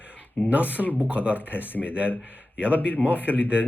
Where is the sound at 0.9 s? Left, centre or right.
Right.